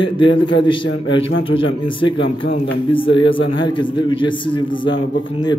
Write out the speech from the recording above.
Değerli kardeşlerim, Ercüment Hocam Instagram kanalından bizlere yazan herkese de ücretsiz yıldızname bakımını yapıyoruz.